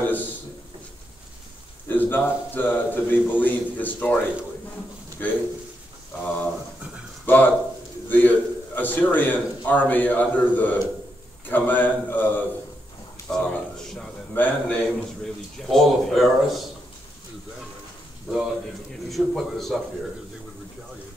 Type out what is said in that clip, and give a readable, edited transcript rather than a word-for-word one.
Is not to be believed historically, okay? But the Assyrian army under the command of a man named Polopharis. Well, you should put this up here. Because they would retaliate.